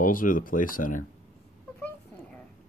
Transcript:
Or the Playcenter? The Play Center.